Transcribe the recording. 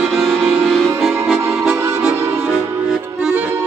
(no speech)